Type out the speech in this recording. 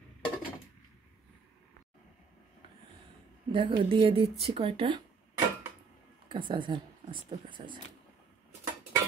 দেখো দিয়ে দিচ্ছি কয়টা কাঁচা ঝাল, আস্ত কাঁচা ঝাল।